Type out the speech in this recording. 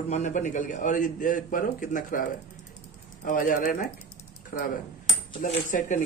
मारने पर निकल गया। और ये देख पा रहे हो कितना खराब है, आवाज आ रहा है ना, खराब है, मतलब एक साइड का।